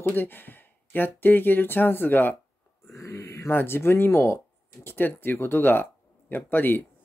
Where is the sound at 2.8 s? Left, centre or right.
Left.